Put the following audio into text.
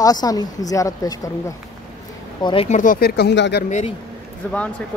आसानी ज़ियारत पेश करूँगा। और एक मरतबा फिर कहूँगा, अगर मेरी ज़ुबान से कोई।